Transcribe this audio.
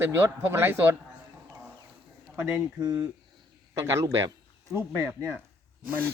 ต็มยศเพราะมันไลฟ์สด ประเด็นคือ ต้องการรูปแบบ รูปแบบเนี่ย มัน